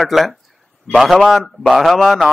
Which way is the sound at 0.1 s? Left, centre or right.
Centre.